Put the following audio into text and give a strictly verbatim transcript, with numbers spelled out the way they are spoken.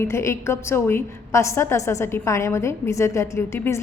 इथे एक कप चवळी पाच सहा तासासाठी पाण्यामध्ये भिजत घातली होती. भिजली.